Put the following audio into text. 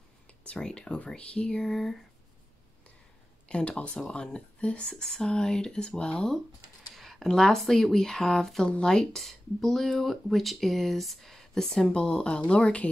It's right over here and also on this side as well. And lastly, we have the light blue, which is the symbol lowercase.